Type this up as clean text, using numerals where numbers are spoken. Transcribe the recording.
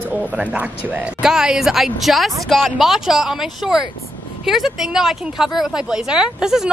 It's old, but I'm back to it. Guys, I just got matcha on my shorts. Here's the thing though, I can cover it with my blazer. This is